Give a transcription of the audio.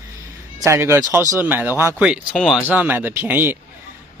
在这个超市买的话贵，从网上买的便宜。